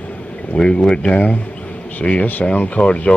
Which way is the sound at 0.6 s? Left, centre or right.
Centre.